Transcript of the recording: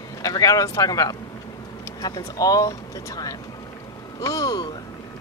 I forgot what I was talking about. Happens all the time. Ooh.